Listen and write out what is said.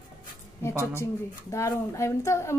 এঁচোড় চিংড়ি দারুণ। এমনি তো।